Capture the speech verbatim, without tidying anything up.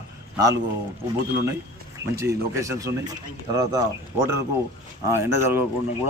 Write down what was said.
నాలుగు బూతులు ఉన్నాయి, మంచి లొకేషన్స్ ఉన్నాయి. తర్వాత ఓటర్కు ఆ, ఎండ జరగకుండా కూడా.